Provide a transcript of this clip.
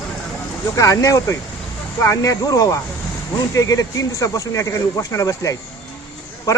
जो काय अन्याय होतोय तो अन्याय दूर व्हावा म्हणून ते गेले 3 दिवसापासून या ठिकाणी उपोषणाला बसले आहेत.